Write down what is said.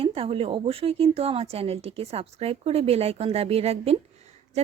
তাহলে অবশ্যই কিন্তু আমার চ্যানেলটিকে সাবস্ক্রাইব করে বেল আইকন দাবিয়ে রাখবেন।